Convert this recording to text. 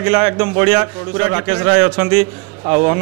ଲାଗିଲା, ଏକଦମ ବଢ଼ିଆ ପୁରା। ରାକେଶ ରାୟ ଅଛନ୍ତି ଆଉ।